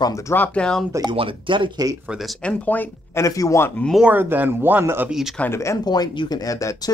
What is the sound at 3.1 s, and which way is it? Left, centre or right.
Speech, left.